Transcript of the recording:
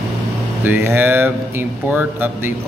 Do you have import, update?